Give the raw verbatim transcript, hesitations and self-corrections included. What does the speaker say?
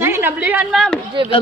Ay, nablihan, ma'am.